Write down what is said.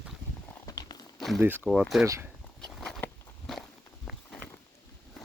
Дискова теж.